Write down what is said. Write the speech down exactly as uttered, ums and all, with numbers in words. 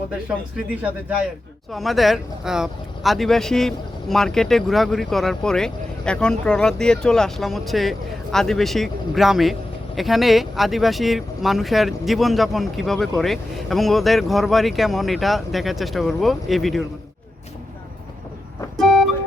ওদের সংস্কৃতির সাথে যায় আর কি। তো আমাদের আহ, আদিবাসী মার্কেটে ঘোরাঘুরি করার পরে এখন ট্রলার দিয়ে চলে আসলাম হচ্ছে আদিবাসী গ্রামে। এখানে আদিবাসী মানুষের জীবনযাপন কিভাবে করে এবং ওদের ঘরবাড়ি কেমন, এটা দেখার চেষ্টা করব এই ভিডিওর মাধ্যমে।